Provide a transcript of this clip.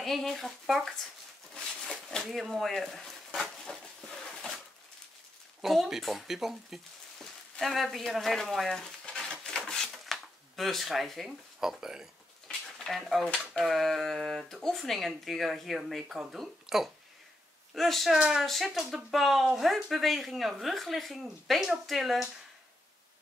Ingepakt. We hebben hier een mooie Pompie, pompie, pompie. En we hebben hier een hele mooie beschrijving. Handleiding. En ook de oefeningen die je hiermee kan doen. Oh. Dus zitten op de bal, heupbewegingen, rugligging, been optillen.